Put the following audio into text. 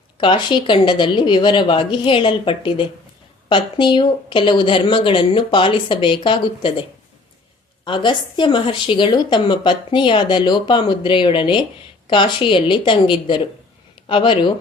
ಕಾಶಿಖಂಡದಲ್ಲಿ ವಿವರವಾಗಿ ಹೇಳಲ್ಪಟ್ಟಿದೆ. ಪತ್ನಿಯು ಕೆಲವು ಧರ್ಮಗಳನ್ನು ಪಾಲಿಸಬೇಕಾಗುತ್ತದೆ. ಅಗಸ್ತ್ಯ ಮಹರ್ಷಿಗಳು ತಮ್ಮ ಪತ್ನಿಯಾದ ಲೋಪಾಮುದ್ರೆಯೊಡನೆ ಕಾಶಿಯಲ್ಲಿ ತಂಗಿದ್ದರು. ಅವರು.